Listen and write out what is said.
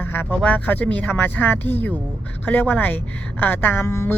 นะคะ เพราะว่าเขาจะมีธรรมชาติที่อยู่เขาเรียกว่าอะไรตามเมือง